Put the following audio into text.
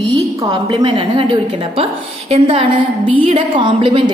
B complement ആണ് കണ്ടുപിടിക്കേണ്ടത്. അപ്പൊ എന്താണ് ബിയുടെ കോംപ്ലിമെന്റ്?